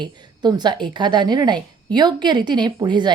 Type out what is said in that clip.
तुमचा एखादा निर्णय योग्य रीतीने पुढे जाईल.